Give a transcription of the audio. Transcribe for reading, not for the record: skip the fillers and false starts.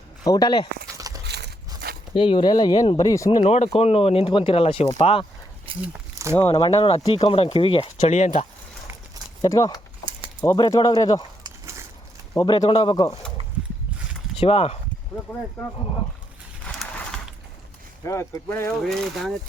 ಊಟಲೇ. ಏ, ಇವರೆಲ್ಲ ಏನು ಬರೀ ಸುಮ್ಮನೆ ನೋಡ್ಕೊಂಡು ನಿಂತ್ಕೊಂತೀರಲ್ಲ ಶಿವಪ್ಪ. ಹ್ಞೂ, ನಮ್ಮ ಅಣ್ಣ ನೋಡಿ ಹತ್ತಿ ಇಕ್ಕೊಂಬಿಡಂಗೆ ಕಿವಿಗೆ ಚಳಿ ಅಂತ. ಎತ್ಕೋ, ಒಬ್ರು ಎತ್ಕೊಂಡು ಹೋಗ್ರಿ ಅದು, ಒಬ್ರು ಎತ್ಕೊಂಡು ಹೋಗ್ಬೇಕು ಶಿವ.